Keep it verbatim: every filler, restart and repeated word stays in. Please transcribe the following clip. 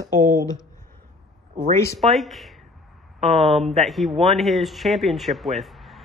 Old race bike um, that he won his championship with.